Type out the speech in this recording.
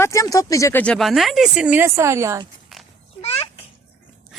Papatya mı toplayacak acaba? Neredesin Mina Seryan? Bak.